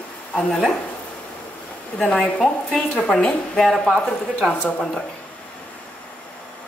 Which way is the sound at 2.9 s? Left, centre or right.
Centre.